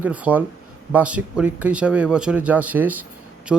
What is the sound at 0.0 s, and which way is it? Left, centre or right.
Speech, centre.